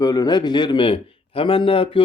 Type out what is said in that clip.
Bölünebilir mi? Hemen ne yapıyoruz?